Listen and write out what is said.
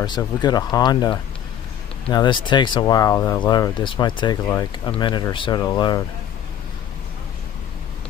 So if we go to Honda, now this takes a while to load. This might take like a minute or so to load.